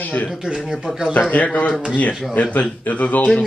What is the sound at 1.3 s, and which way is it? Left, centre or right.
Speech, left.